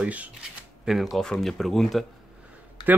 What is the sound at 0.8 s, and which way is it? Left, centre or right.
Speech, centre.